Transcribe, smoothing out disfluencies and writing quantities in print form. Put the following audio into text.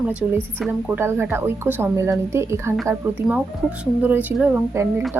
আমরা চলে এসেছিলাম কোটালঘাটা ঐক্য সম্মেলনীতে। এখানকার প্রতিমাও খুব সুন্দর হয়েছিল এবং প্যান্ডেলটা।